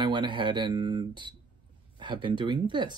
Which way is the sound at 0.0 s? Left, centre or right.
Centre.